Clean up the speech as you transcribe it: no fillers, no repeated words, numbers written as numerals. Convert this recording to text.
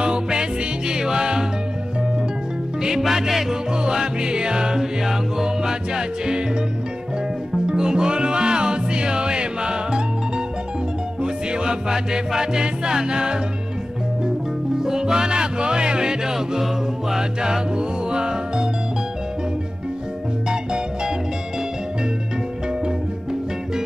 Upesi njiwa, nipate kukuambia yangu machache. Kunguru wao sio wema, usiwafate fate sana. Umbo lako wewe dogo watakuwa.